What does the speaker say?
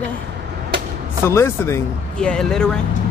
Soliciting? Yeah, and littering.